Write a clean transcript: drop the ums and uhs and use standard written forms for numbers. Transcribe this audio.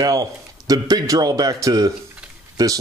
Now, the big drawback to this